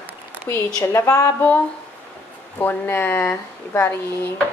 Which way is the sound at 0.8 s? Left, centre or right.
Left.